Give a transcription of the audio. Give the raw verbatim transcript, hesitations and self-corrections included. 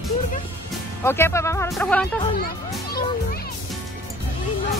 Ok, pues vamos al otro juego entonces.